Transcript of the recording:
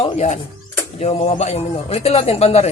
Yan. Medyo mababa yung minor. Ulitin natin, pandarin.